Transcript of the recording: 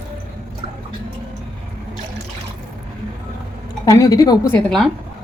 தண்ணி ஊற்றிட்டு இப்போ உப்பு சேர்த்துக்கலாம்.